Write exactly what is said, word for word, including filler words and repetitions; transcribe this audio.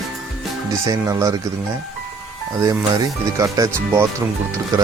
Design நல்லா இருக்குதுங்க. அதே மாதிரி இதுக்கு அட்டாச் பாத்ரூம் கொடுத்துருக்குறாங்க.